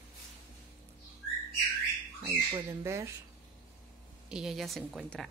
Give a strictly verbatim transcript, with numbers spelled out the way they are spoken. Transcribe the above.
Ahí pueden ver. Y ella se encuentra.